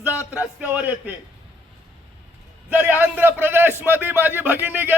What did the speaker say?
जात रस्त्यावर येते. जरी आंध्र प्रदेश मध्ये माझी भगिनी.